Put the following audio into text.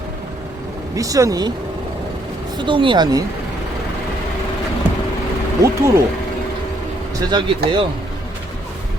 미션이 수동이 아닌 오토로 제작이 되어.